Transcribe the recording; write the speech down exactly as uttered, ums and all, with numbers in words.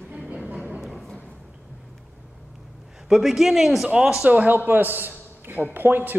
But beginnings also help us or point to